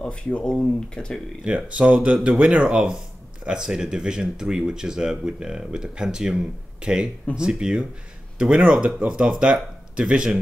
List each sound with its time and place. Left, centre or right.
0.0 s speech: left
1.4 s speech: right